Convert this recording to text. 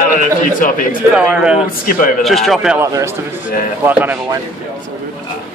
On a few topics, but we'll skip over that. Just drop out like the rest of us. Yeah. Like I never went. It's all good.